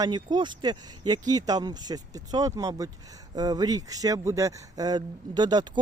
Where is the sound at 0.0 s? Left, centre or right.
Centre.